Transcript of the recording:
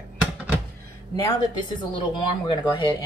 Now that this is a little warm, we're gonna go ahead